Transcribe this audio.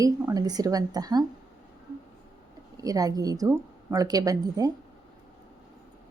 ಒಣಗಿಸಿರುವಂತಹ ರಾಗಿ ಇದು ಮೊಳಕೆ ಬಂದಿದೆ.